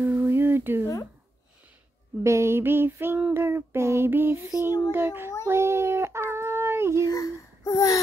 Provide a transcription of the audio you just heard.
You do? Baby finger, baby finger, where are you?